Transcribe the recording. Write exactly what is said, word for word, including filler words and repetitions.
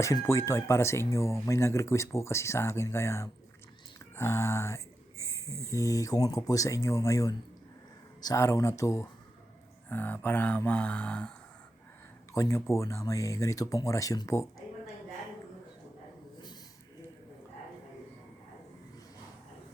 Orasyon po ito ay para sa inyo. May nag-request po kasi sa akin kaya uh, ikungol ko po sa inyo ngayon sa araw na to uh, para ma nyo po na may ganito pong orasyon po.